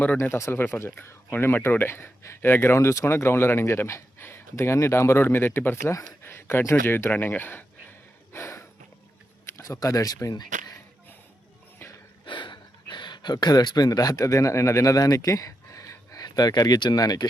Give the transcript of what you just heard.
రోడ్ని అయితే అసలు ప్రిఫర్ చేయరు, ఓన్లీ మట్టి రోడే. లేదా గ్రౌండ్ చూసుకున్నా గ్రౌండ్లో రన్నింగ్ చేయడమే, అంతేగాని డాంబర్ రోడ్ మీద ఎట్టి పరిస్థితిలో కంటిన్యూ చేయొద్దు రన్నింగ్. సొక్కా తడిసిపోయింది, సొక్కా తడిసిపోయింది. రాత్రి నిన్న తిన్నదానికి కరిగించిన దానికి.